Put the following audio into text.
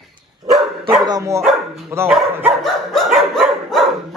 都不当摸，不当我靠近。